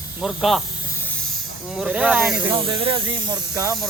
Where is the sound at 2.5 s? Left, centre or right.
Centre.